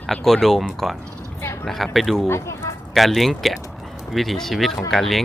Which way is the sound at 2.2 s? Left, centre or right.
Left.